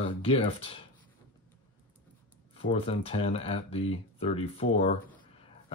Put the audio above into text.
Gift. 4th and 10 at the 34.